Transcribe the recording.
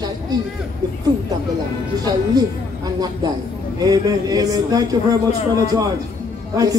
Shall eat the fruit of the land. You shall live and not die. Amen. Amen. Thank you very much, Brother George. Thank you.